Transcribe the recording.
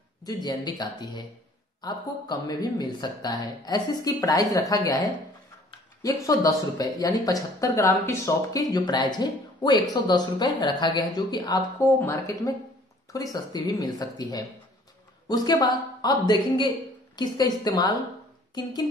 जो जेनरिक आती है, आपको कम में भी मिल सकता है। ऐसे इसकी प्राइस रखा गया है 110 रुपये, यानी 75 ग्राम की शॉप की जो प्राइस है वो 110 रुपये रखा गया है, जो कि आपको मार्केट में थोड़ी सस्ती भी मिल सकती है। उसके बाद आप देखेंगे कि इसका इस्तेमाल किन किन